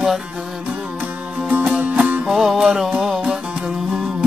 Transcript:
Var dilo var, o var, o var dilo.